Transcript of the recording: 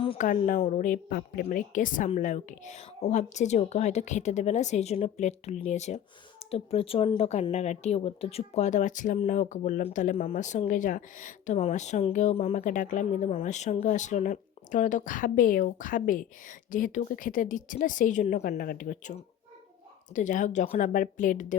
কান্না ওর, ওরে বাপরে, মানে কে সামলায় ওকে। ও ভাবছে যে ওকে হয়তো খেতে দেবে না, সেই জন্য প্লেট তুলে নিয়েছে। তো প্রচণ্ড কান্নাকাটি, ওকে তো চুপ করাতে পারছিলাম না। ওকে বললাম তাহলে মামার সঙ্গে যা। তো মামার সঙ্গেও মামাকে ডাকলাম, কিন্তু মামার সঙ্গেও আসলো না। তোরা তো খাবে, ও খাবে, যেহেতু ওকে খেতে দিচ্ছে না সেই জন্য কান্নাকাটি করছো। তো যাই হোক, যখন আবার প্লেট।